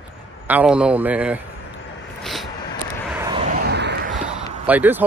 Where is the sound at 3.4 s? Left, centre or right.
Right.